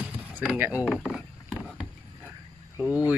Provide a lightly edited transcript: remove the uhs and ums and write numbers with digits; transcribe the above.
Sengat oh. Ui.